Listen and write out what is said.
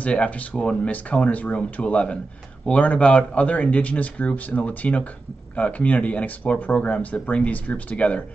After school in Miss Koner's room to 11. We'll learn about other indigenous groups in the Latino community and explore programs that bring these groups together.